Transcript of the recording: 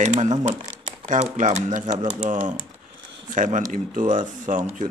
มันทั้งหมด 9 กรัมนะครับ แล้วก็ ไขมันอิ่มตัว